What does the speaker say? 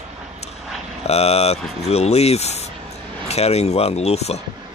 We'll leave carrying one loofah.